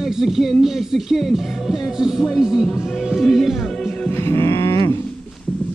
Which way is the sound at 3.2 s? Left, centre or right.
Centre.